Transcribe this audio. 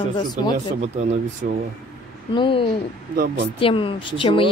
Сейчас что-то не особо-то она веселая. Ну, да, с тем, с чем мы.